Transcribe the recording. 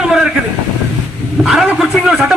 முறை இருக்குது. அரவக்குறிச்சிங்கிற ஒரு சட்ட.